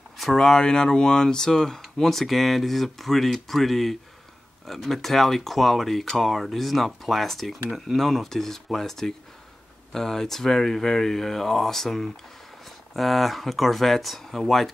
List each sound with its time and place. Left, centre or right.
0.2 s speech: centre